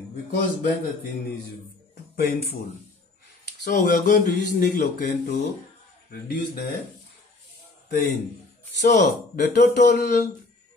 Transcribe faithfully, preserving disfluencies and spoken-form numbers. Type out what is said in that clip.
Because benzathine is too painful. So we are going to use Niclocaine to reduce the pain. So the total.